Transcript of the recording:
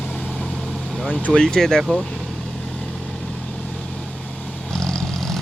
এখন চলছে দেখো।